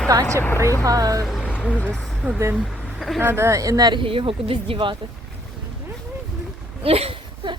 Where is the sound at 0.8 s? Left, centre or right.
Right.